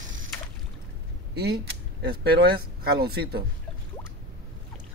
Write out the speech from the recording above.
Y espero es jaloncito.